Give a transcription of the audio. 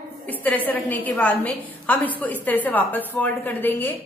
इस तरह से रखने के बाद में हम इसको इस तरह से वापस फोल्ड कर देंगे।